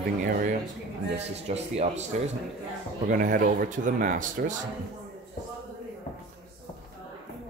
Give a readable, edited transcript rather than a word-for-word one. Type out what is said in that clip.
Living area, and this is just the upstairs. We're going to head over to the masters.